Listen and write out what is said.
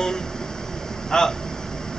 Up.